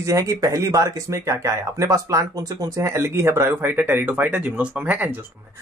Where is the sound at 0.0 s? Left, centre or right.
Right.